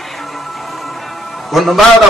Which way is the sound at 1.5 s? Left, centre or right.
Centre.